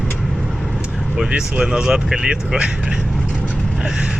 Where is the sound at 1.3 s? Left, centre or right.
Centre.